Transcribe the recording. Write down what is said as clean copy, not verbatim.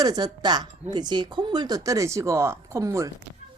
떨어졌다. 그지? 콧물도 떨어지고, 콧물.